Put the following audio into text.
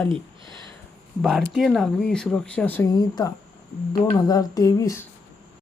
आली. भारतीय नागरी सुरक्षा संहिता 2023.